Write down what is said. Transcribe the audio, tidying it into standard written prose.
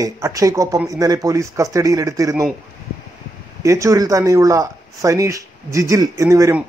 അക്ഷയ്ക്കൊപ്പം ഇന്നലെ പോലീസ് കസ്റ്റഡിയിലെടുത്തിരുന്നു. ഏച്ചൂരിൽ തന്നെയുള്ള സനീഷ്, ജിജിൽ എന്നിവരും